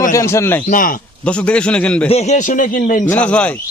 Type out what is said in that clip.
Tension নাই। না। দর্শক দেখে শুনে কিনবে। দেখে শুনে কিনবে। মিনাজ ভাই।